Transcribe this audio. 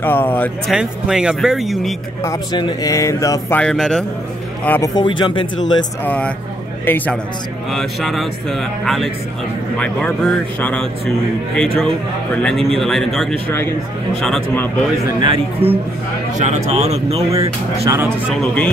10th, playing a very unique option in the Fire meta. Before we jump into the list, any shout-outs? Shout outs to Alex, my barber. Shout out to Pedro for lending me the Light and Darkness Dragons. Shout out to my boys, the Natty Crew. Shout out to Out of Nowhere. Shout out to Solo Game.